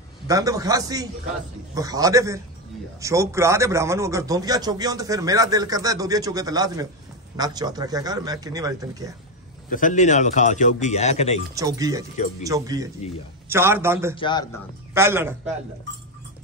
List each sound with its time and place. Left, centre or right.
0.3 s a man's voice: centre
9.7 s speech: left
11.5 s a man's voice: centre
14.1 s a man's voice: centre
15.0 s a man's voice: centre